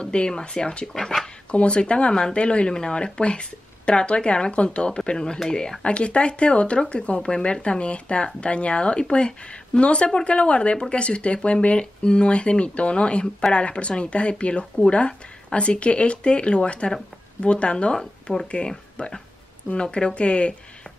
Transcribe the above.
Demasiado, chicos. Como soy tan amante de los iluminadores, pues trato de quedarme con todo, pero no es la idea. Aquí está este otro que, como pueden ver, también está dañado. Y pues no sé por qué lo guardé, porque si ustedes pueden ver no es de mi tono, es para las personitas de piel oscura. Así que este lo voy a estar botando porque, bueno, no creo que